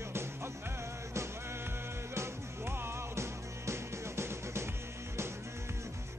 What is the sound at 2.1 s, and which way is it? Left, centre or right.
Music, right.